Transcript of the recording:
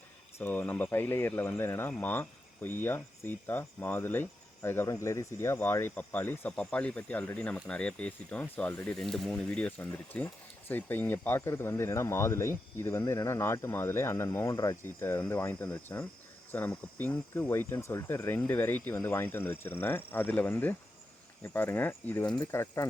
So நம்ம 5 லேயரில் வந்து என்னென்னா மா, கொய்யா, சீத்தா, மாதுளை, அதுக்கப்புறம் கிளரிசிடியா, வாழை, பப்பாளி. ஸோ பப்பாளி பற்றி ஆல்ரெடி நமக்கு நிறைய பேசிட்டோம். So already 2-3 videos வந்துருச்சு. ஸோ இப்போ இங்கே பார்க்குறது வந்து என்னென்னா மாதுளை. இது வந்து என்னென்னா நாட்டு மாதுளை. அண்ணன் மோகன்ராஜ் கிட்ட வந்து வாங்கிட்டு வந்து வச்சேன். ஸோ நமக்கு பிங்க்கு ஒயிட்டுன்னு சொல்லிட்டு 2 வெரைட்டி வந்து வாங்கிட்டு வந்து வச்சுருந்தேன். அதில் வந்து இங்கே பாருங்கள், இது வந்து கரெக்டாக.